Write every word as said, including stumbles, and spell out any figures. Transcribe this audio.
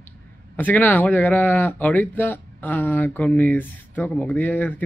Así que nada, voy a llegar a, ahorita a, con mis, tengo como diez,